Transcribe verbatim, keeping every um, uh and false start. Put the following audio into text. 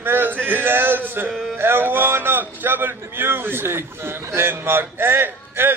Med tilladelse af Warner Chappell Music Denmark A S.